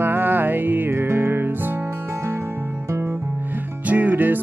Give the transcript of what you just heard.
My ears. Judas.